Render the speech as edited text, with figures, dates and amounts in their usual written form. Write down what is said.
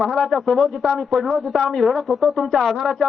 महालाच्या समोर जिथं आम्ही पडलो, जिथं आम्ही रडत होतो, तुमच्या आजाराच्या.